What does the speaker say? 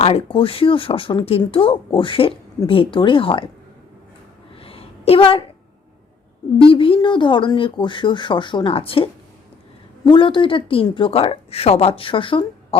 আর কোষীয় শ্বসন কিন্তু কোষের ভেতরে হয়। এবার বিভিন্ন ধরনের কোষীয় শ্বসন আছে। মূলত এটা তিন প্রকার: সবাত শ্বসন,